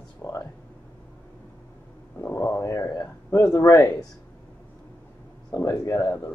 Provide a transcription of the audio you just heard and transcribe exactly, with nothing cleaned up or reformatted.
That's why. In the wrong area. Where's the Rays? Somebody's got to have the